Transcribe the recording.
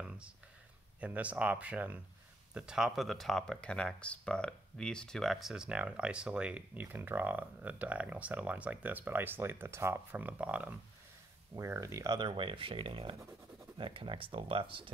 In this option, the top of the topic connects, but these two X's now isolate. You can draw a diagonal set of lines like this, but isolate the top from the bottom, where the other way of shading it that connects the lefts.